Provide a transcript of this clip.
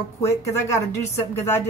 Quick, because I got to do something, because I